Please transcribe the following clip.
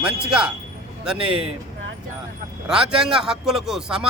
మంచిగా దాన్ని రాజ్యాంగ హక్కులకు.